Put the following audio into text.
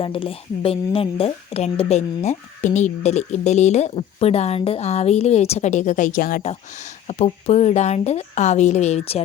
കണ്ടില്ലേ, ബെന്നുണ്ട്, 2 ബെന്ന്, പിന്നെ ഇഡ്ഡലി. ഇഡ്ഡലിയിൽ ഉപ്പിടാണ്ട് ആവിയിൽ വേവിച്ച കടിയൊക്കെ കഴിക്കാം കേട്ടോ. അപ്പോൾ ഉപ്പ് ഇടാണ്ട് ആവിയിൽ വേവിച്ച.